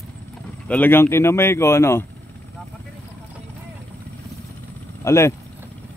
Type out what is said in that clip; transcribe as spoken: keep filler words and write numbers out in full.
Talagang kinamay ko, ano? Ale.